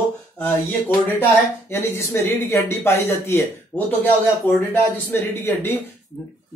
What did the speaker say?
ये कोर्डेटा है, यानी जिसमें रीढ़ की हड्डी पाई जाती है वो तो क्या हो गया कोर्डेटा, जिसमें रीढ़ की हड्डी।